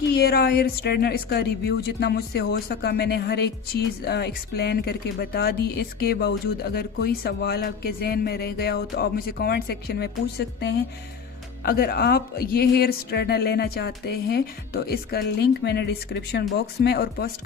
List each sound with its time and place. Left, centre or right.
0.0 s a woman's voice: left